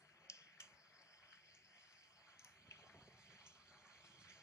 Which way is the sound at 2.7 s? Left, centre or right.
Left.